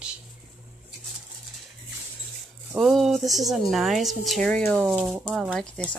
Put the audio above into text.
Oh, this is a nice material. Oh, I like this.